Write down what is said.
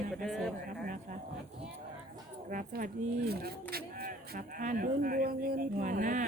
นะคะสวัสดีครับนะคะ กราบสวัสดี ครับท่าน คุณบัวเงิน หัวหน้า